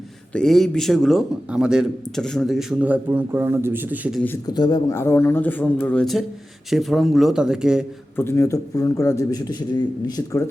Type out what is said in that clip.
তো এই বিষয়গুলো আমাদের ছোটো সময় থেকে সুন্দরভাবে পূরণ করানোর যে বিষয়টি সেটি নিশ্চিত করতে হবে এবং আরও অন্যান্য যে ফর্মগুলো রয়েছে সেই ফর্মগুলো তাদেরকে প্রতিনিয়ত পূরণ করার যে বিষয়টি সেটি নিশ্চিত করে।